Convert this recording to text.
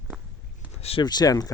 Шевченка.